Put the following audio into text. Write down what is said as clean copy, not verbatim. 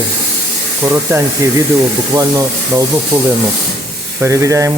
Коротеньке відео, буквально на одну хвилину. Перевіряємо.